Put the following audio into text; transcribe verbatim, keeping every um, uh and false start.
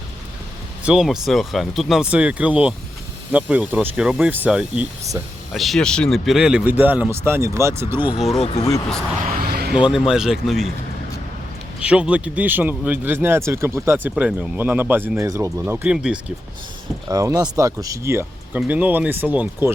В цілому все охайно. Тут нам все крило на пил трошки робився, і все. А ще шини Pirelli в ідеальному стані двадцять другого року випуску. Ну, вони майже як нові. Що в Black Edition відрізняється від комплектації преміум? Вона на базі неї зроблена, окрім дисків. Е, У нас також є комбінований салон.